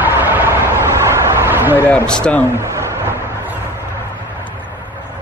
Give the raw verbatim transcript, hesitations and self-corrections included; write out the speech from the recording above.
Made out of stone.